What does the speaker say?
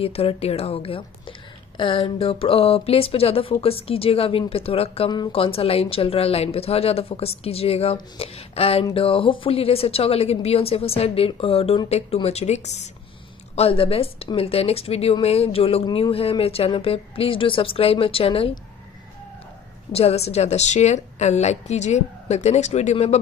ये थोड़ा टेढ़ा हो गया। एंड प्लेस पे ज़्यादा फोकस कीजिएगा, विन पे थोड़ा कम, कौन सा लाइन चल रहा है लाइन पे थोड़ा ज़्यादा फोकस कीजिएगा। And hopefully race अच्छा होगा, लेकिन be on safer side, don't take too much risk. All the best, मिलते हैं नेक्स्ट वीडियो में। जो लोग न्यू हैं मेरे चैनल पे, please do subscribe my channel, ज़्यादा से ज़्यादा share and like कीजिए। मिलते हैं नेक्स्ट वीडियो में।